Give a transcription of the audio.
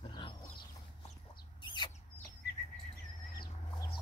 Bravo.